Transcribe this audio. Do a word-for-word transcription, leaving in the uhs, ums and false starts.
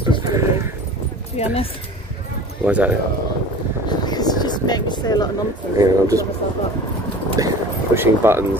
To be honest. Why is that? It's just make me say a lot of nonsense. Yeah, I'm just pushing buttons.